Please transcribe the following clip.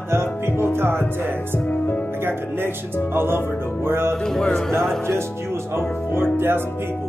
Of people contacts. I got connections all over the world. It's not just you, it's over 4,000 people.